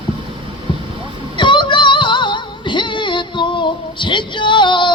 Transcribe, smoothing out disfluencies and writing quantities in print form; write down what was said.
요란해도 제자.